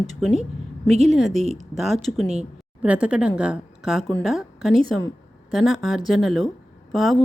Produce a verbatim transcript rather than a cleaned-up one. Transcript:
ఉంచుకుని మిగిలినది దాచుకుని బ్రతకడంగా కాకుండా కనీసం తన ఆర్జనలో పావు.